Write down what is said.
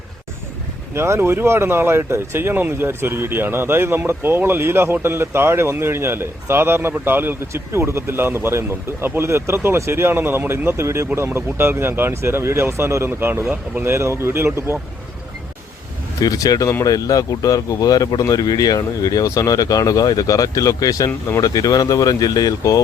ഞാൻ ഒരുപാട് നാളായിട്ട് ചെയ്യണമെന്ന് വിചാരിച്ച ഒരു വീഡിയോ ആണ്. അതായത് നമ്മുടെ കോവളം ലീല ഹോട്ടലിന്റെ താഴെ വന്നു കഴിഞ്ഞാൽ സാധാരണപ്പെട്ട ആളുകൾക്ക് ചിപ്പി കൊടുക്കത്തില്ല എന്ന് പറയുന്നുണ്ട്. അപ്പോൾ ഇത് എത്രത്തോളം ശരിയാണെന്ന് നമ്മുടെ ഇന്നത്തെ വീഡിയോ കൂടെ നമ്മുടെ കൂട്ടുകാർക്ക് ഞാൻ കാണിച്ചു തരാം. വീഡിയോ അവസാനം വരെ ഒന്ന് കാണുക. അപ്പോൾ നേരെ നമുക്ക് വീഡിയോയിലോട്ട് പോകാം. തീർച്ചയായിട്ടും നമ്മുടെ എല്ലാ കൂട്ടുകാർക്കും ഉപകാരപ്പെടുന്ന ഒരു വീഡിയോ ആണ്. വീഡിയോ അവസാനം വരെ കാണുക. ഇത് കറക്റ്റ് ലൊക്കേഷൻ നമ്മുടെ തിരുവനന്തപുരം ജില്ലയിൽ.